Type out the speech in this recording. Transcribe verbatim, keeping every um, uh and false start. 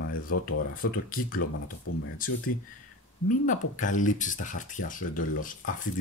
Εδώ τώρα, αυτό το κύκλωμα να το πούμε έτσι, ότι μην αποκαλύψεις τα χαρτιά σου εντελώς αυτή τη